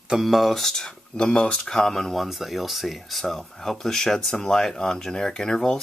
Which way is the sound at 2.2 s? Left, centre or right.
Centre.